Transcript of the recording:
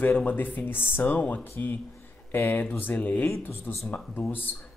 Uma definição aqui dos eleitos, dos